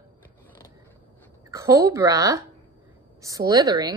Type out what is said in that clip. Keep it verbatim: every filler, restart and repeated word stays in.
Cobra slithering.